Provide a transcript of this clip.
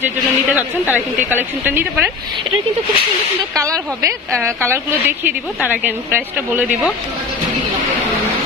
জন্য নিতে যাচ্ছেন তারা কিন্তু এই কালেকশনটা নিতে পারেন। এটা কিন্তু খুব সুন্দর সুন্দর কালার হবে, কালারগুলো দেখিয়ে দিব, তার আগে আমি প্রাইসটা বলে দিব।